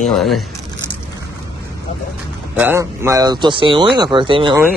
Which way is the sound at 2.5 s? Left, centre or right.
Centre.